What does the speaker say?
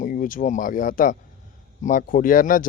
યોજવામાં આવ્યા હતા. માં ખોડિયારના.